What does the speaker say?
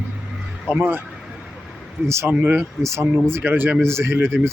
Ama insanlığımızı, geleceğimizi zehirlediğimiz